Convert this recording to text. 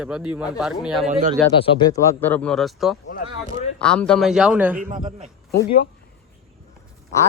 પ્રદ્યુમન પાર્કની આમ અંદર જતા સફેદ વાઘ તરફનો રસ્તો. આમ તમે જાવ ને, હું ગયો. આ.